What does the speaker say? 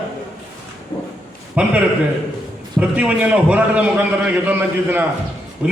ಪಂಪಿರುತ್ತೆ. ಪ್ರತಿ ಒಂದೆಲ್ಲ ಹೋರಾಟದ ಮುಖಾಂತರ ಗೆದ್ದೊಂದಿನ.